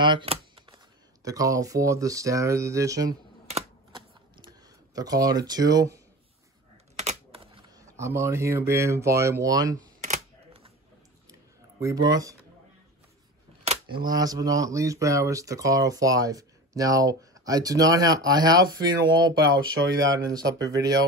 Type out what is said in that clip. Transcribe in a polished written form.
The Carter 4, the standard edition. The Carter 2. I'm on Human Being Volume 1. Rebirth. And last but not least, we have the Carter 5. Now, I do not have, I have Funeral, but I'll show you that in a separate video.